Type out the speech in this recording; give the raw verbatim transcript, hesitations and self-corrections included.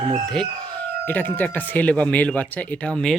মধ্যে। এটা কিন্তু একটা ছেলে বা মেল বাচ্চা, এটাও মেল।